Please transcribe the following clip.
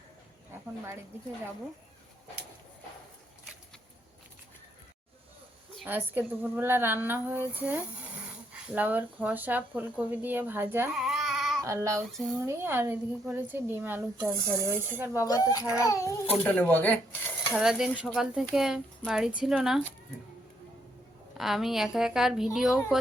এখন বাড়ির দিকে যাব। আজকে দুপুরবেলা রান্না হয়েছে লাউয়ের খোসা ফুলকপি দিয়ে ভাজা আর লাউ চিংড়ি, আর এদিকে করেছে ডিম আলুর তরকারি। ঐশিকার বাবা তো কোনটা নেবো আগে? সারাদিন সকাল থেকে বাড়ি ছিল না, আমি একা একা আর ভিডিও।